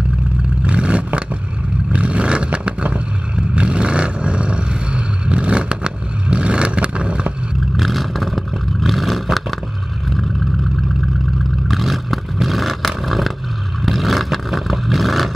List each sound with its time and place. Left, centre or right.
0.7 s vehicle: right
7.7 s vehicle: centre
11.6 s vehicle: centre